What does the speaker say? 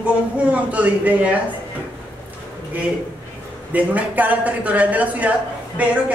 Conjunto de ideas desde una escala territorial de la ciudad, pero que